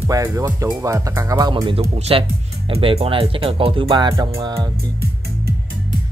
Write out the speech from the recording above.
Que gửi bác chủ và tất cả các bác mà miền Trung cùng xem. Em về con này chắc là con thứ ba trong.